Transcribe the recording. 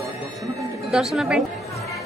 ଦର୍ଶନ ପାଇଁ।